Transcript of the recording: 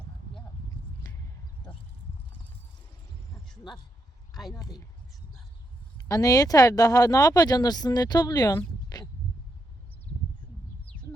Ya. Dur. Ha, şunlar kaynadı şunlar. Anne yeter daha ne yapacaksın hırsını ne topluyorsun?